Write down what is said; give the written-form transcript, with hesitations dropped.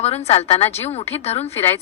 चालताना जीव मुठीत धरून फिरायचे.